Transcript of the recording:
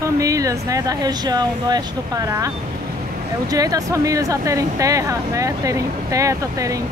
Famílias, né, da região do oeste do Pará, o direito das famílias a terem terra, né, terem teto, terem